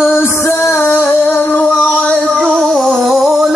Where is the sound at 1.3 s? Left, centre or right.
Left.